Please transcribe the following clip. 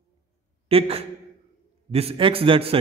Take this x that side.